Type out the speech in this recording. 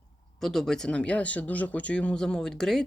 Подобається нам. Я ще дуже хочу йому замовити грейдер.